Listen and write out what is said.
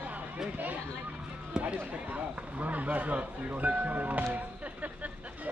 I just picked it up. Run them back up so you don't hit Kelly or me.